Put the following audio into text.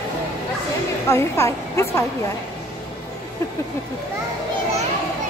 Oh, you're fine. It's fine, yeah.